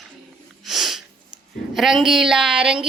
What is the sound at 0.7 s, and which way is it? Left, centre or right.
Sniff, centre.